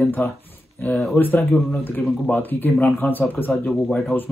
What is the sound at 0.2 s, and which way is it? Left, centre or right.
Speech, left.